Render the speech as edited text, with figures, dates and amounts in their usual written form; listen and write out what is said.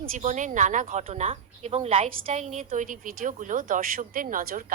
জীবনের নানা ঘটনা এবং লাইফস্টাইল নিয়ে তৈরি ভিডিওগুলো দর্শকদের নজর।